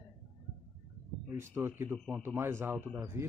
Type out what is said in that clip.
Eu estou aqui do ponto mais alto da vila.